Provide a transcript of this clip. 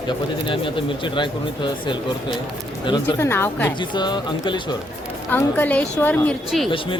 या पद्धतीने आम्ही आता मिरची ड्राय करून इथं सेल करतोय. त्यानंतर मिरचीचं नाव काय? मिरचीचं अंकलेश्वर. अंकलेश्वर मिरची. काश्मीर.